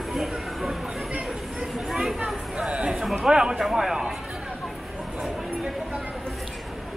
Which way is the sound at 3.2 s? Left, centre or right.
Centre.